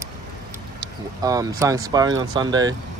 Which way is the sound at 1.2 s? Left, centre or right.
Centre.